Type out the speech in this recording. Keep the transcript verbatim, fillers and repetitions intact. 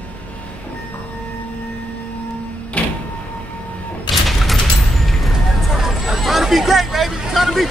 Trying to be great, baby. Trying to be